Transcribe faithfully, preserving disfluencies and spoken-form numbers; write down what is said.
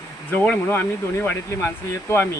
जवळ म्हणून आम्ही दोन्ही वाडीतली माणसं येतो आम्ही.